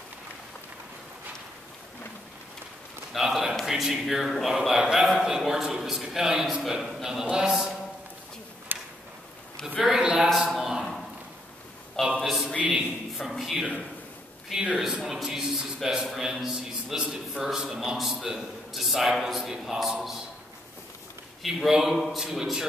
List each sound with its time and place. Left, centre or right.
3.1 s a sound: centre
3.6 s a man's voice: centre
8.7 s a sound: right
9.8 s a man's voice: centre
12.2 s a man's voice: centre
21.4 s speech: centre